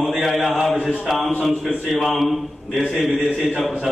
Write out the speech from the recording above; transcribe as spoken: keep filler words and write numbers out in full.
महोदयायाः विशिष्टां संस्कृतसेवां देशे विदेशे च।